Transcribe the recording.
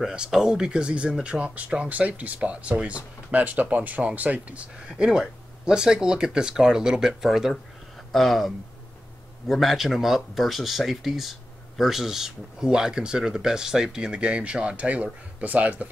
Press. Oh, because he's in the strong safety spot, so he's matched up on strong safeties. Anyway, let's take a look at this card a little bit further. We're matching him up versus safeties, versus who I consider the best safety in the game, Sean Taylor, besides the